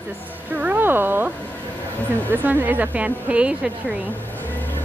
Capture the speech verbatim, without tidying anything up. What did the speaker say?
A stroll. This one is a Fantasia tree.